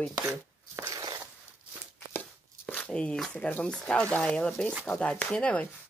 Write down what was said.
É isso, agora vamos escaldar ela bem escaldadinha, né, mãe?